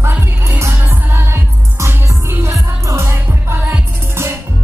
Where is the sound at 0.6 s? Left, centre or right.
Right.